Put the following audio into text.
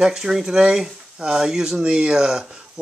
Texturing today using the